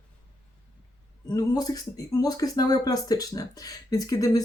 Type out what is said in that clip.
Mózg jest neuroplastyczny, więc kiedy my